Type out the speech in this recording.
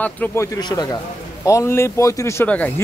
মাত্র 3500 টাকা, অনলি 3500 টাকা।